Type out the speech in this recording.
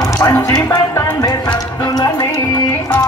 పంచి పెట్టండి సద్దులని.